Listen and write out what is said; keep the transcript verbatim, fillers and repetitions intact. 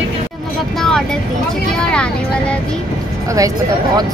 हम लोग अपना ऑर्डर दे चुके हैं और आने वाला है अभी। और गाइस पता है बहुत।